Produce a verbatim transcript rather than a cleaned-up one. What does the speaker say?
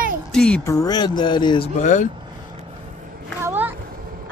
Deep red that is, bud. You know what?